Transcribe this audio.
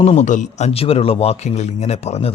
3 മുതൽ 5 വരെയുള്ള വാക്യങ്ങളിൽ ഇങ്ങനെ പറഞ്ഞത്.